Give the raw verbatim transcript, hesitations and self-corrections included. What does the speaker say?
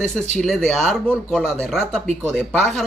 Ese es chile de árbol, cola de rata, pico de pájaro.